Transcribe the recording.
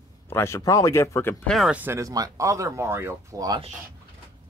What I should probably get for comparison is my other Mario plush.